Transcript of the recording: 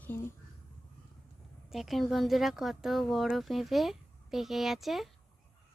দেখেন বন্ধুরা, কত বড় পেঁপে পেকে গেছে।